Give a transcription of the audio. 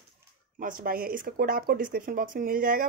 Must by है। इसका code आपको डिस्क्रिप्शन बॉक्स में मिल जाएगा।